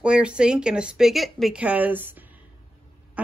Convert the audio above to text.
Square sink and a spigot because I